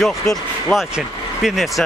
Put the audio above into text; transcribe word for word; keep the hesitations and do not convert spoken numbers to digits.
Yoxdur. Lakin bir neçə.